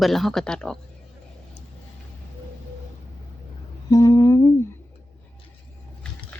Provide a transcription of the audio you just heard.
บิดแล้วเราก็ตัดออก